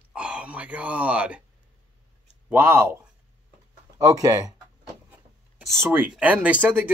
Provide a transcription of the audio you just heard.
Oh my God. Wow. Okay. Sweet. And they said they did.